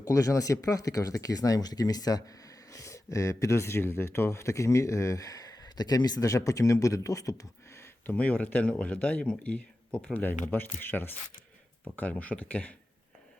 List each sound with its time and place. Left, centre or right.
0.0 s speech: left
7.8 s speech: left
10.2 s speech: left